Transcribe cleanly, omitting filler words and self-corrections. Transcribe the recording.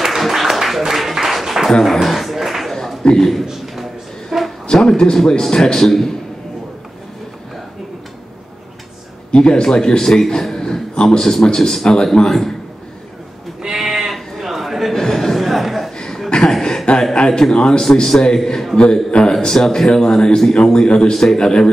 Thank you. So I'm a displaced Texan. You guys like your state almost as much as I like mine. Nah, we don't like it. I can honestly say that South Carolina is the only other state I've ever